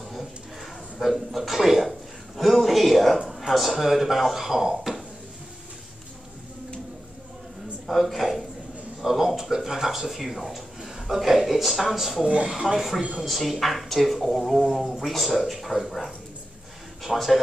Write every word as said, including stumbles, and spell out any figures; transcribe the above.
But, but clear. Who here has heard about HAARP? Okay, a lot, but perhaps a few not. Okay, it stands for High Frequency Active Auroral Research Program. Shall I say that?